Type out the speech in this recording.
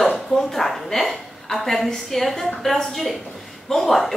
Contrário, né? A perna esquerda, braço direito. Vambora. Eu